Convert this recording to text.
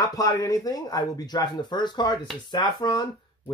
Not potting anything. I will be drafting the first card. This is Saffron.